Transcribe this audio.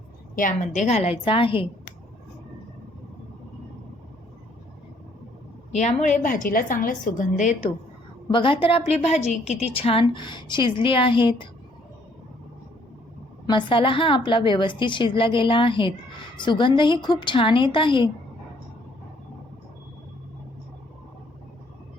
यामध्ये घालायचा आहे. यामुळे भाजीला चांगला सुगंध येतो. बघा तर आपली भाजी किती छान शिजली आहेत. मसाला हा आपला व्यवस्थित शिजला गेला आहे. सुगंधही खूप छान येत आहे.